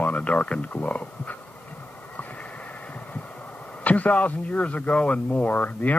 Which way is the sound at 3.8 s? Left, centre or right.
Left.